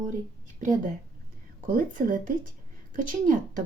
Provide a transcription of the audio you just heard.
Й пряде. Коли це летить, каченят.